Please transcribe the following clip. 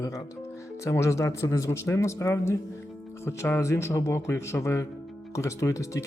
Це може здатися незручним насправді, хоча, з іншого боку, якщо ви користуєтесь тільки